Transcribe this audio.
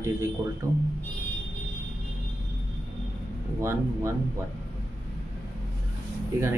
Is equal to 1 1 1. ಈಗ.